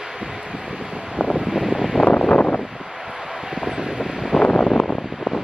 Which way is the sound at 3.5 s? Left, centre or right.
Centre.